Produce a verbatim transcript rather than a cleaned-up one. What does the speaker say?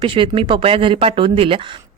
पिशवीत मी पपया घरी पाठवून दिल्या.